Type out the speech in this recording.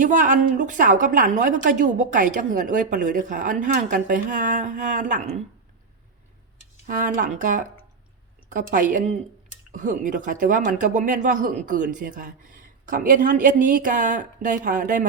นี่ว่าอันลูกสาวกับหลานน้อยมันก็อยู่บ่ไกลจากเฮือนเอ้ยปะเลยเด้อค่ะ อันห่างกันไปห้าหลัง ห้าหลังก็ไปอันเหิงอยู่ดอกค่ะ แต่ว่ามันก็บ่แม่นว่าเหิงเกินเสียค่ะ คำเอ็ดหั้นเอ็ดนี้ก็ได้พาได้มา